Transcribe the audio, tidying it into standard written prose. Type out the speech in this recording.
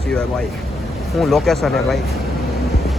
ભાઈ, હું લોકેશન હે ભાઈ.